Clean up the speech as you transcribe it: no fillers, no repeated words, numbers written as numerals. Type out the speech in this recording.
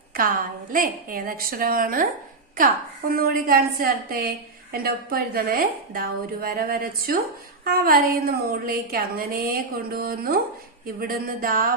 ക അല്ലേ? ഏതക്ഷരമാണ്? ക. ഒന്നുകൂടി കാണിച്ചു തരട്ടെ, എന്റെ ഒപ്പം എഴുതണേ. ദാ ഒരു വര വരച്ചു, ആ വരയിന്ന് മുകളിലേക്ക് അങ്ങനെ കൊണ്ടുവന്നു. ഇവിടുന്ന് ദാ.